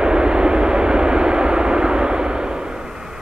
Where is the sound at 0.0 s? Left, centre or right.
Right.